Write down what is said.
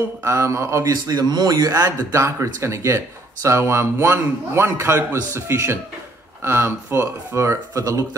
Obviously, the more you add, the darker it's going to get. So one coat was sufficient for the look.